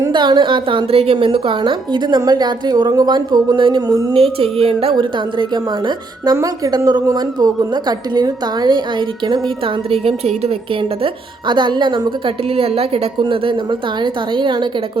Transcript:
എന്താണ് ആ താന്ത്രികം എന്ന് കാണാം. ഇത് നമ്മൾ രാത്രി ഉറങ്ങുവാൻ പോകുന്നതിന് മുന്നേ ചെയ്യേണ്ട ഒരു താന്ത്രികമാണ്. നമ്മൾ കിടന്നുറങ്ങുവാൻ പോകുന്ന കട്ടിലിന് താഴെ ആയിരിക്കണം ഈ താന്ത്രികം ചെയ്തു വെക്കേണ്ടത്. അതല്ല, നമുക്ക് കട്ടിലിലല്ല കിടക്കുന്നത്, നമ്മൾ താഴെ തറയിലാണ് കിടക്കുന്നത്.